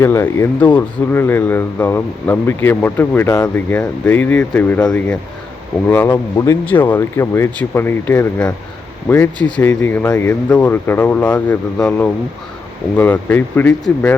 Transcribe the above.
இல்லை, எந்த ஒரு சூழ்நிலையில் இருந்தாலும் நம்பிக்கையை மட்டும் விடாதீங்க, தைரியத்தை விடாதீங்க. உங்களால் முடிஞ்ச வரைக்கும் முயற்சி பண்ணிக்கிட்டே இருங்க. முயற்சி செய்தீங்கன்னா எந்த ஒரு கடவுளாக இருந்தாலும் உங்களை கைப்பிடித்து மேலே.